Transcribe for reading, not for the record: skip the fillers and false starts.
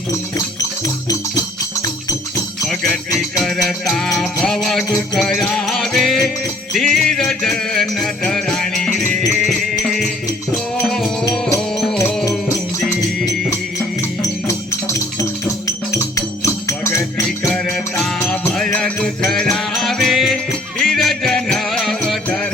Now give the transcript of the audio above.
ભગતિ કરતા ભવ દુઃખ આવે, ધીરજ ન ધરાણી રે. ઓ જી. ભગતિ કરતા ભય દુઃખ આવે, ધીરજ નવ.